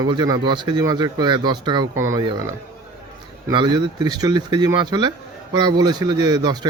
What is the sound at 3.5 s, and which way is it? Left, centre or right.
Speech, centre.